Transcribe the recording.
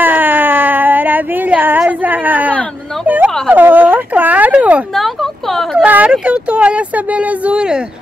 Maravilhosa! Não concordo. Eu tô, claro! Não concordo. Claro que eu tô, olha essa belezura.